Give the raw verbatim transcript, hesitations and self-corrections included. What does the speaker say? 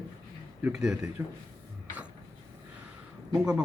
이렇게 돼야 되죠. 뭔가 막.